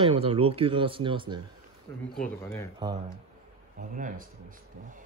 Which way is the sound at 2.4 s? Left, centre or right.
Centre.